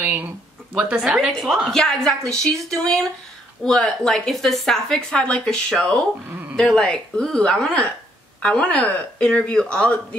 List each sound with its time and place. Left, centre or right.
0.0 s speech: right
0.7 s a woman's voice: centre
1.0 s a woman's voice: centre
1.7 s speech: centre